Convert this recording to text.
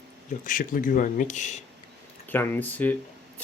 Yakışıklı güvenlik. Kendisi.